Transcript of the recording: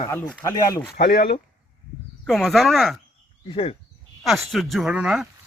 আলু, খালি আলু। খালি আলু। কমা জানো না? কিসের? আশ্চর্য ঘটনা।